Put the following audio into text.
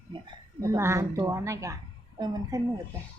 เนี่ย มันบ่หันตั๋วนะกะ เออ มันค่อยมืดไป